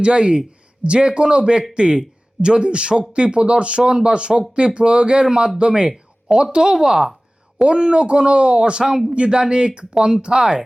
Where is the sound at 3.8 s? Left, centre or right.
Right.